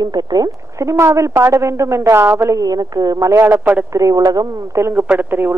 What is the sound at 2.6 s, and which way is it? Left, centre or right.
Speech, right.